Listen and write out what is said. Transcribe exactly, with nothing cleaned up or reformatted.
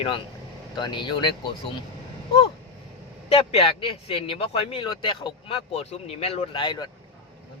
พี่น้อง ตอนนี้อยู่ในโกสุมโอ้ แต่แปลกดิเส้นนี่บ่ค่อยมีรถแต่เขามาโกสุมนี่แม่นรถหลายรถ มัน